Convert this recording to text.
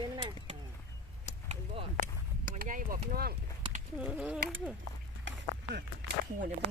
ห็นไหม เห็นบ่ หัวใหญ่บ่พี่น้อง โอ้โห เดี๋ยว